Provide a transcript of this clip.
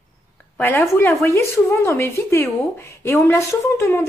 Voilà, vous la voyez souvent dans mes vidéos et on me l'a souvent demandé.